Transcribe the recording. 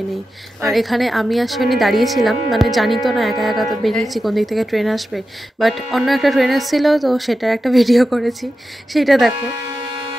নেই। আর এখানে আমি আর সোনি দাঁড়িয়েছিলাম, মানে জানি তো না একা একা তো বেরিয়েছি কোন দিক থেকে ট্রেন আসবে, বাট অন্য একটা ট্রেন এসেছিলো, তো সেটার একটা ভিডিও করেছি, সেটা দেখো।